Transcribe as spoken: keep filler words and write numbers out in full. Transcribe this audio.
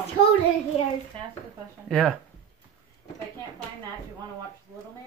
It's cold in here. Can I ask a question? Yeah. If I can't find that, do you wanna watch The Little Man?